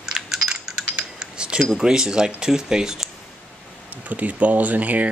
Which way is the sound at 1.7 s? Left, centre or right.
Centre.